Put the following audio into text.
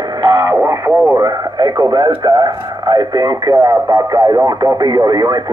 14 Echo Delta, I think, but I don't copy your unit.